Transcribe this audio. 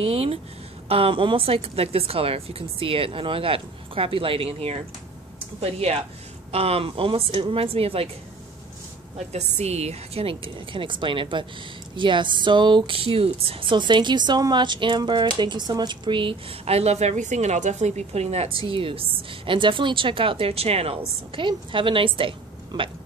Almost like this color, if you can see it. I know I got crappy lighting in here, but yeah, almost it reminds me of like the sea. I can't explain it, but yeah, so cute. So thank you so much, Amber. Thank you so much, Bree. I love everything, and I'll definitely be putting that to use. And definitely check out their channels. Okay, have a nice day. Bye.